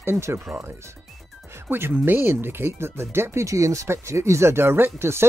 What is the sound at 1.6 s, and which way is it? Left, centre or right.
Speech, right.